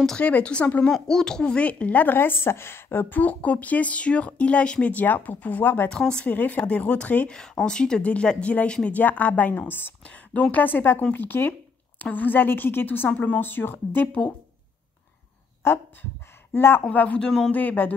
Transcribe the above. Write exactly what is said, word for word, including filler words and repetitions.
Montrer bah, tout simplement où trouver l'adresse pour copier sur eLife Media pour pouvoir bah, transférer, faire des retraits ensuite d'eLife Media à Binance. Donc là, c'est pas compliqué. Vous allez cliquer tout simplement sur dépôt. Hop. Là, on va vous demander bah, de